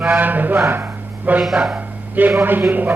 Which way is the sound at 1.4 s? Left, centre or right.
Centre.